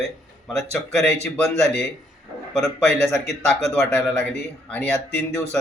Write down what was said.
मला चक्कर यायची बंद झाली आहे. परत पहिल्यासारखी ताकद वाटायला लागली आणि या 3 दिवसात.